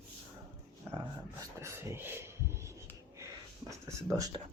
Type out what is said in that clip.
বাজতেছে 10টা।